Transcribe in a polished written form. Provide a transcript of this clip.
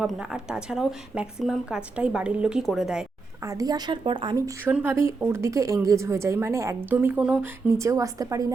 না। আর তাছাড়াও ম্যাক্সিমাম কাজটাই বাড়ির লোকই করে দেয়। আদি আসার পর আমি ভীষণভাবেই ওর দিকে এঙ্গেজ হয়ে যাই, মানে একদমই কোনো নিচেও আসতে পারি না।